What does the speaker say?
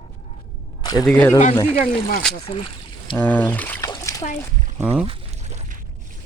এদিকে এরকম নেই। মাছ আছে না। হ্যাঁ। হুম।